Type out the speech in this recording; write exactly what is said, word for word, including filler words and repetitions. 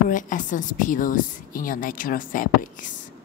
Essence pillows in your natural fabrics.